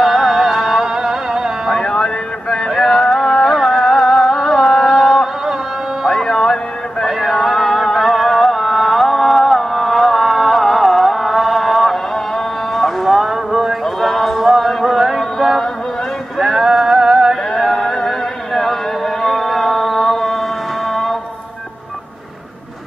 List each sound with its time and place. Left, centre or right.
0.0 s music: centre
1.7 s music: centre
6.2 s a sound: centre
7.1 s music: centre
13.8 s a sound: centre
17.6 s music: centre